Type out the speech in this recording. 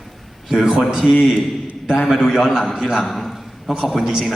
หรือคนที่ได้มาดูย้อนหลังทีหลัง ต้องขอบคุณจริงๆนะ